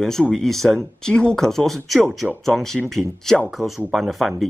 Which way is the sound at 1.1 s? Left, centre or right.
Centre.